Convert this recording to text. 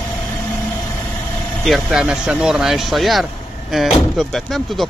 Értelmesen, normálisan jár, többet nem tudok.